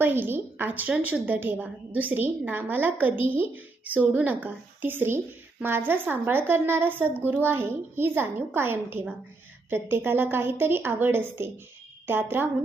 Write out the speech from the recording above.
पहिली, आचरण शुद्ध ठेवा. दुसरी, नामाला कधीही सोडू नका. तिसरी, माझा सांभाळ करणारा सद्गुरू आहे ही जाणीव कायम ठेवा. प्रत्येकाला काहीतरी आवड असते, त्यात राहून.